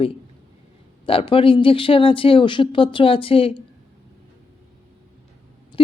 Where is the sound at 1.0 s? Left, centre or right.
Left.